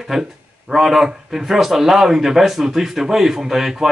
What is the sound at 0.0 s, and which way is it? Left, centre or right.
Speech, centre.